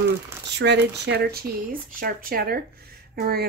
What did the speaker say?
Shredded cheddar cheese, sharp cheddar, and we're going